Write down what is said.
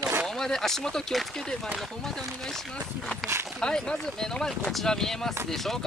の方まで足元気をつけて前の方までお願いします。はい、まず目の前こちら見えますでしょうか。